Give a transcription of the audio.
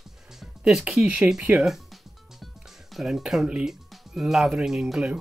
This key shape here that I'm currently lathering in glue.